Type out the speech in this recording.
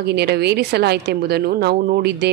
ನೆರವೇರಿಸಲಾಯಿತೆಂಬುದನ್ನು ನಾವು ನೋಡಿದ್ದೇವೆ.